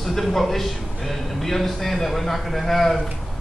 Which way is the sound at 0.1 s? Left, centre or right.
Centre.